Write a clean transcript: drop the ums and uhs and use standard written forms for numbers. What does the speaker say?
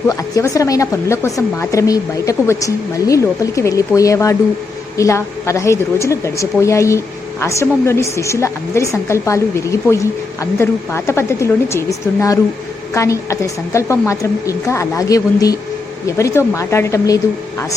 అత్యవసరమైన పనుల కోసం మాత్రమే బయటకు వచ్చి మళ్లీ లోపలికి వెళ్ళిపోయేవాడు. ఇలా 15 రోజులు గడిచిపోయాయి. ఆశ్రమంలోని శిష్యుల అందరి సంకల్పాలు విరిగిపోయి అందరూ పాత పద్ధతిలోనే జీవిస్తున్నారు. కానీ అతని సంకల్పం మాత్రం ఇంకా అలాగే ఉంది. ఎవరితో మాట్లాడటం లేదు.